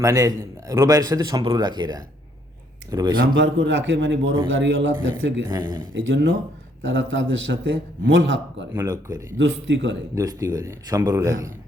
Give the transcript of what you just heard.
মানে রোবাইয়ের সাথে সম্পর্ক রাখে এরা, রোবাইয়ের সাথে। সম্পর্ক রাখে মানে বড় গাড়িওয়ালা দেখতে, এই জন্য তারা তাদের সাথে মোলহাক করে, মূলক করে, দোস্তি করে, দোস্তি করে, সম্পর্ক রাখে।